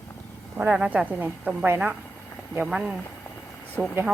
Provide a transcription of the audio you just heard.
พอแล้วนะจ๊ะทีนี้ต้มไว้เนาะ เดี๋ยวมันสุกเดี๋ยวเรา